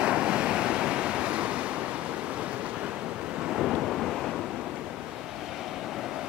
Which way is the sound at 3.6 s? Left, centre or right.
Centre.